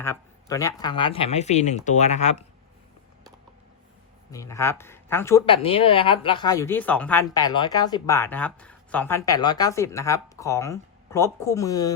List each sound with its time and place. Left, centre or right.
0.0 s speech: centre
4.3 s speech: centre